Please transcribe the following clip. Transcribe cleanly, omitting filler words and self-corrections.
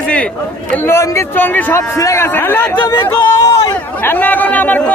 লঙ্গি চঙ্গি সব ছিঁড়ে গেছে। তুমি কই? হ্যাঁ, এখন আমার।